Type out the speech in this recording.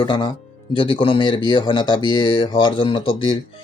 টানা। যদি কোনো মেয়ের বিয়ে হয় না, তা বিয়ে হওয়ার জন্য তকদির।